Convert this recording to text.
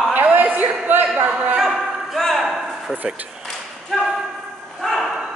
It was your foot, Barbara. Perfect.